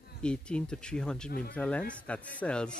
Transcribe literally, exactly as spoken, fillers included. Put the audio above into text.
eighteen to three hundred millimeter lens that sells.